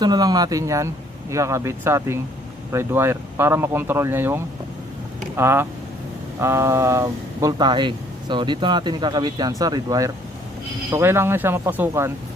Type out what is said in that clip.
Ito na lang natin yan ikakabit sa ating red wire para makontrol niya yung voltahe. So dito natin ikakabit yan sa red wire. So kailangan siya mapasukan.